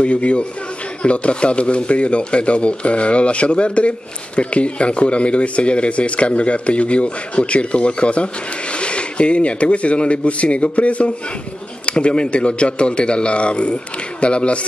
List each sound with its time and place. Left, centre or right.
0.0 s a man's voice: left